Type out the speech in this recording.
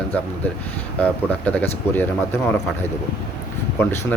যে আপনাদের প্রোডাক্টটা দেখা যাচ্ছে কোরিয়ারের মাধ্যমে আমরা পাঠিয়ে দেবো। কন্ডিশনের।